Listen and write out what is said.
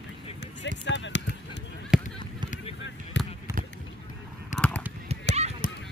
6-7.